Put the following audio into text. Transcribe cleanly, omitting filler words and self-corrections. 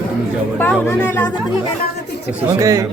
तुम्ही जेवा. पाहुणं नाही लाजत, ही काय लाजत. मग काय?